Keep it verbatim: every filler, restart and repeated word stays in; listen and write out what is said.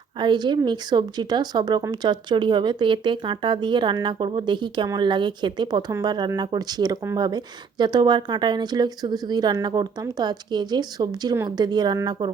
আর এই যে মিক্স সবজিটা সব রকম চচ্চড়ি হবে, তো এতে কাঁটা দিয়ে রান্না করব, দেখি কেমন লাগে খেতে। প্রথমবার রান্না করছি এরকমভাবে, যতবার কাঁটা এনেছিল শুধু শুধুই রান্না করতাম, তো আজকে এই যে সবজির মধ্যে দিয়ে রান্না করব।